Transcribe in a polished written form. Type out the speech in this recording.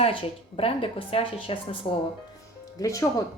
Бренди косячать, чесне слово. Для чого?